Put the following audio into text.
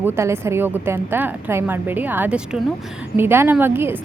ತಲೆ ಸರಿ ಹೋಗುತ್ತೆ ಅಂತ ಟ್ರೈ ಮಾಡಬೇಡಿ. ಆದಷ್ಟು ನಿಧಾನವಾಗಿ.